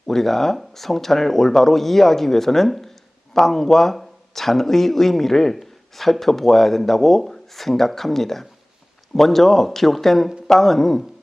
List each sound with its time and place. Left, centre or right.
0.1 s a man's voice: centre